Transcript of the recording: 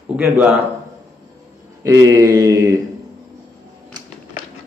Ou gen dwa. E.